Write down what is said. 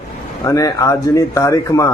અને આજની તારીખમાં.